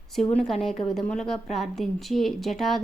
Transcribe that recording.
శివునికి అనేక విధములుగా ప్రార్థించి.